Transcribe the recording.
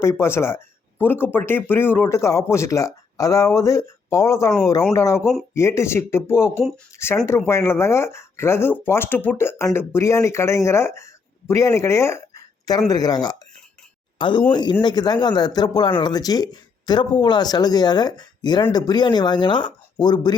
பைபாஸில் குறுக்குப்பட்டி பிரிவு ரோட்டுக்கு ஆப்போசிட்டில், அதாவது பவளத்தானூர் ரவுண்டானாவுக்கும் ஏடிசி டிப்போவுக்கும் சென்ட்ரு பாயிண்டில் தாங்க Raghu fast food and biryani கடைங்கிற biryani கடையை திறந்துருக்குறாங்க. அதுவும் இன்றைக்கி தாங்க அந்த திறப்பு விழா நடந்துச்சு. திறப்பு விழா சலுகையாக 2 பிரியாணி வாங்கினா ஒரு பிரியாணி.